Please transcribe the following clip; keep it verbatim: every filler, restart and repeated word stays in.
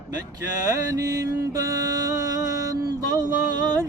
Mekke'nin ben dağları.